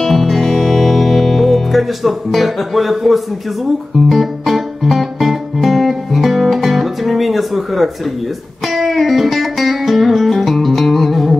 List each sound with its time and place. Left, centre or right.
0.0 s music: centre